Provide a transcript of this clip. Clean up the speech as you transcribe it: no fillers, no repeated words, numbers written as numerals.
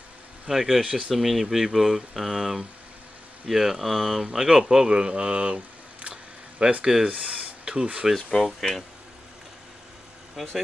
Hi guys, just a mini vlog. I got a problem. Vasquez's tooth is broken. I say.